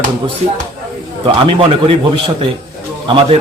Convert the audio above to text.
অর্জন করছি। তো আমি মনে করি ভবিষ্যতে আমাদের।